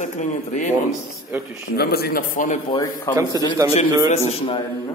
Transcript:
Klinge drehen Boah, das ist wirklich und wenn man sich nach vorne beugt, kann Kannst du dich damit schön in die Fresse schneiden. Ne?